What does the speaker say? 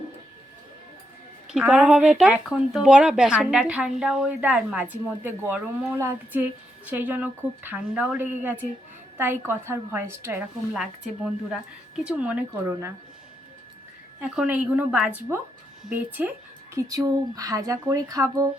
কি করা হবে এটা? এখন তো বড়া বেসন ঠান্ডা ঠান্ডা ওয়েদার, মাঝে মধ্যে গরমও লাগছে, সেই জন্য খুব ঠান্ডাও লেগে গেছে, তাই কথার ভয়েসটা এরকম লাগছে বন্ধুরা, কিছু মনে করো না। এখন এইগুলো বাছবো, বেছে কিছু ভাজা করে খাবো।